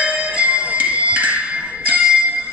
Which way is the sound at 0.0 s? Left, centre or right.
Right.